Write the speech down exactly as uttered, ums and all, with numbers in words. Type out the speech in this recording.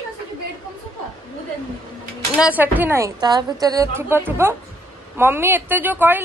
ନା, ସେଠି ନାହିଁ, ତା ଭିତରେ ଥିବ ଥିବ। ମମି ଏତେ ଯୋଉ କହିଲା।